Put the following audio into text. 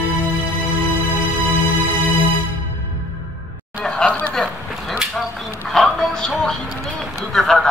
初めて県産品関連商品に認定された。